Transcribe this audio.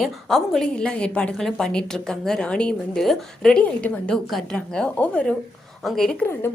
அவங்களும் எல்லா ஏற்பாடுகளும் பண்ணிட்டு இருக்காங்க. ராணியும் வந்து ரெடி ஆகிட்டு வந்து உட்காடுறாங்க. ஒவ்வொரு அங்கே இருக்கிற அந்த